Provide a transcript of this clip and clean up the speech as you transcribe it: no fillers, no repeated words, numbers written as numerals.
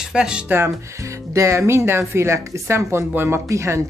Festem, de mindenféle szempontból ma pihentem.